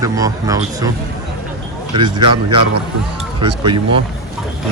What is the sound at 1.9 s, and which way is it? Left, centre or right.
Speech, centre.